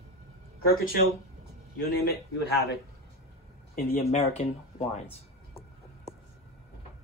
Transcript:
Gurkha, you name it, we would have it in the American wines.